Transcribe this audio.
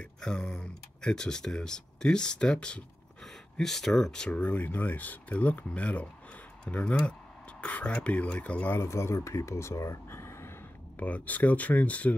It just is. These steps, these stirrups are really nice. They look metal, and they're not crappy like a lot of other people's are. But ScaleTrains did